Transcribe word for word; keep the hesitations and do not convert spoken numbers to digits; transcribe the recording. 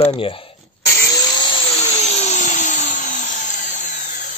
Problemie.